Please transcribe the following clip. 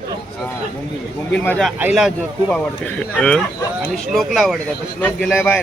हा, बोंबील. बोंबील माझ्या आईला खूप आवडतं आणि श्लोकला आवडतं. तर श्लोक गेलाय बाहेर.